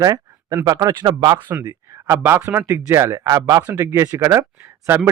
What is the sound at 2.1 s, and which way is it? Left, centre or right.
Speech, right.